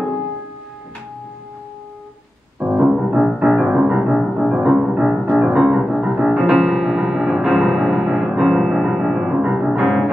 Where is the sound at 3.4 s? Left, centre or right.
Centre.